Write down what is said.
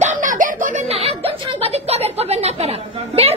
না, বের করবেন না, একদম সাংবাদিক বের করবেন না আপনারা, বের।